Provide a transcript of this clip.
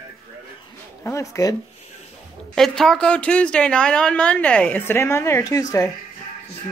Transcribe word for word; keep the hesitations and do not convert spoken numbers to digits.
That looks good. It's Taco Tuesday night on Monday. Is today Monday or Tuesday?